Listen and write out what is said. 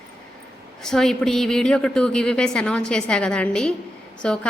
So ఇప్పుడు ఈ వీడియోకి 2 గివ్ అవేస్ అనౌన్స్ చేశా కదండి. సో.